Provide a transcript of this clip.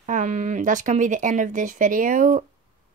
That's gonna be the end of this video.